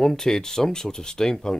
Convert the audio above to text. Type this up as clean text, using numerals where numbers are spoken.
Wanted some sort of steampunk